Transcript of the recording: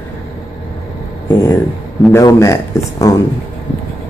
And no matte is on.